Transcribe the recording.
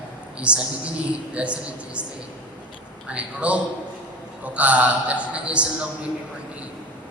ఈ సన్నిధిని దర్శనం చేస్తే మన ఎక్కడో ఒక దక్షిణ దేశంలో ఉండేటటువంటి